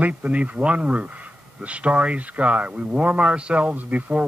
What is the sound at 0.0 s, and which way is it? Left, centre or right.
Speech, right.